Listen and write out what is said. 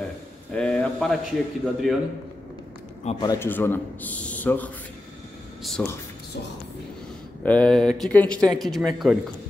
A Parati aqui do Adriano, uma Paratizona Surf. O que que a gente tem aqui de mecânica?